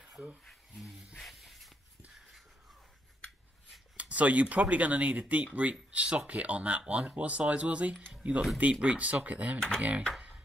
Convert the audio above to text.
Sure. So you're probably going to need a deep reach socket on that one. What size was he? You got the deep reach socket there, haven't you, Gary?